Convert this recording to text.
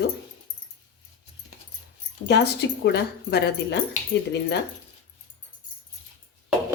Gastric ಕೂಡ ಬರೋದಿಲ್ಲ ಇದರಿಂದ.